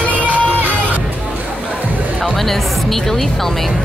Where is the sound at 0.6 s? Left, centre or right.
Right.